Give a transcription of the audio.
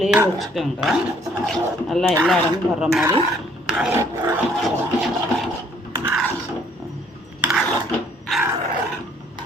வச்சுக்கோங்க. நல்லா எல்லா இடமும் வர்ற மாதிரி.